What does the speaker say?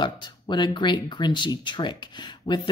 What a great Grinchy trick. With